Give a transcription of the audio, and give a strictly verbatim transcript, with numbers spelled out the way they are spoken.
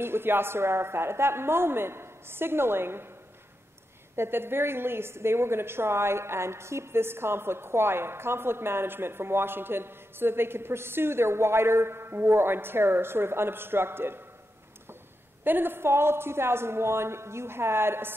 Meet with Yasser Arafat. At that moment, signaling that at the very least they were gonna try and keep this conflict quiet, conflict management from Washington, so that they could pursue their wider war on terror sort of unobstructed. Then in the fall of two thousand one, you had a